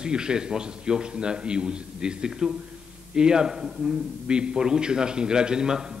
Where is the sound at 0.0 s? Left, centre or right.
Right.